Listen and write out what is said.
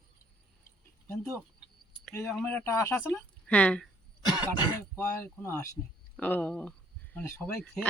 কিন্তু এই আমের একটা আঁশ আছে না, হ্যাঁ, কাঁঠালের কয়ের কোনো আঁশ নেই। ও, মানে সবাই খেয়ে।